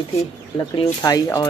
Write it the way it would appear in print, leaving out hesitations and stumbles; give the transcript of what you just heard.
थी, लकड़ी उठाई और।